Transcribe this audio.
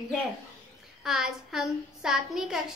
है। आज हम 7वीं कक्षा।